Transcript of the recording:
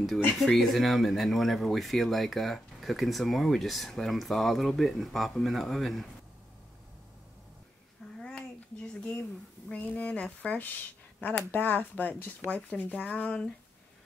Doing freezing them, and then whenever we feel like cooking some more, we just let them thaw a little bit and pop them in the oven. All right, just gave Raynan a fresh, not a bath, but just wiped him down.